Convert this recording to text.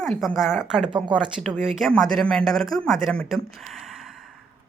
അല്പം കടുപ്പം കുറച്ചിട്ട് ഉപയോഗിക്കാം. മധുരം വേണ്ടവർക്ക് മധുരം ഇട്ടും.